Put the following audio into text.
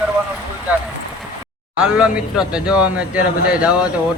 કરવાનું ભૂલતા નહીં. હાલો મિત્રો, તો જો અમે અત્યારે બધા દાવત.